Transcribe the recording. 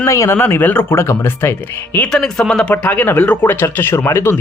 ಚಿನ್ನಯ್ಯನನ್ನ ನೀವೆಲ್ಲರೂ ಕೂಡ ಗಮನಿಸ್ತಾ ಇದ್ದೀರಿ. ಈತನಿಗೆ ಸಂಬಂಧಪಟ್ಟ ಹಾಗೆ ನಾವೆಲ್ಲರೂ ಕೂಡ ಚರ್ಚೆ ಶುರು ಮಾಡಿದ್ದು ಒಂದು